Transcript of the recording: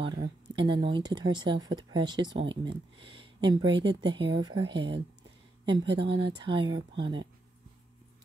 And anointed herself with precious ointment, and braided the hair of her head, and put on attire upon it.